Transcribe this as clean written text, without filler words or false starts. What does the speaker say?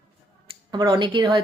আবার অনেকের হয়তো।